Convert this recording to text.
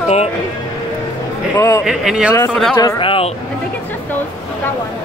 Oh. Any else sold out? Just out. I think it's just those, that one.